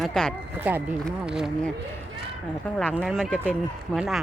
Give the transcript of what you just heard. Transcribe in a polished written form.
อากาศดีมากเลยเนี่ย ข้างหลังนั้นมันจะเป็นเหมือนอ่าง